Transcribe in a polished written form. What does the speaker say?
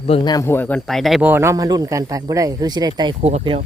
เบิ่งน้ำห้วยก่อนไปได้บ่เนาะ มาลุ้นกัน ไปบ่ได้ก็คือสิได้ไต่ขัวพี่น้อง